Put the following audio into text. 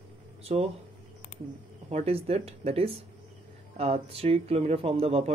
So what is that? That is 3 kilometer from the buffer.